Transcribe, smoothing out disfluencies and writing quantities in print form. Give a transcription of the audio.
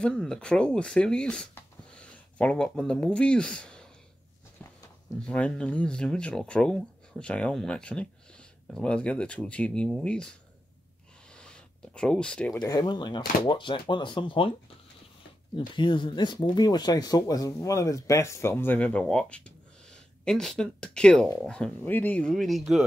The Crow series. Follow up on the movies. Brandon Lee's the original Crow, which I own actually, as well as the other two TV movies. The Crow, Stairway to Heaven, I have to watch that one at some point. It appears in this movie, which I thought was one of his best films I've ever watched. Instant Kill. Really, really good.